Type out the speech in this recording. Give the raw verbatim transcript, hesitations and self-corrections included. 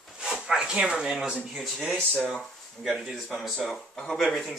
My cameraman wasn't here today, so I gotta do this by myself. I hope everything's